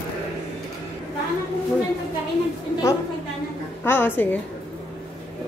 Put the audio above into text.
Paano ko muna ang pagkain? Nagpunta Oh. ko kay Dana. Oo, sige.